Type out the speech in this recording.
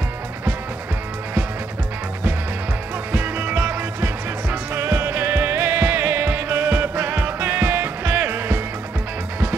From feudal origins to society, the proud man came.